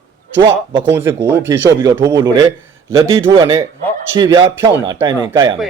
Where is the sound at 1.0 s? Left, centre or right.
Centre.